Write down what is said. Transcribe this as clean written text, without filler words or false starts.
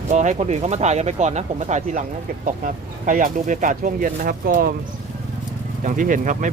ก็ให้คนอื่นเขามาถ่ายกันไปก่อนนะ ผมมาถ่ายทีหลังนะเก็บตกนะครับ ใครอยากดูบรรยากาศช่วงเย็นนะครับ ก็ อย่างที่เห็นครับไม่